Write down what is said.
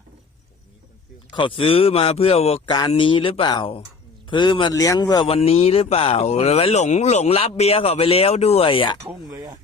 เขาซื้อมาเพื่อการนี้หรือเปล่า เพื่อมาเลี้ยงเพื่อวันนี้หรือเปล่าแล้วหลงรับเบียร์เขาไปแล้วด้วยอ่ะ พุ่งเลยอะ